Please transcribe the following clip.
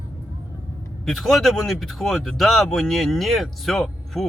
Підходить або не підходить, да або ні, ні, все, фу.